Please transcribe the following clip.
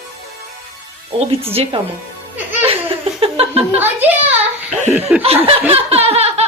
O bitecek ama. Acı.